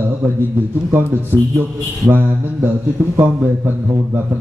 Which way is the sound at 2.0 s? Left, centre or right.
Right.